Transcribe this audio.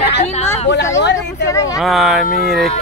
Ay, mire.